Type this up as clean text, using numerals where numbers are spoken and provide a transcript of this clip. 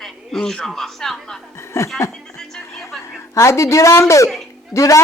İnşallah. İnşallah. Kendinize çok iyi bakın. Hadi Düran Bey. Düran.